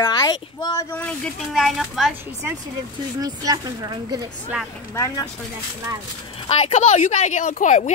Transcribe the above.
Right? Well, the only good thing that I know about she's sensitive to is me slapping her. I'm good at slapping, but I'm not sure that's allowed. All right, come on. You got to get on court. We